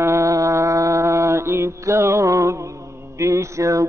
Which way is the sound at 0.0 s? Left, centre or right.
Right.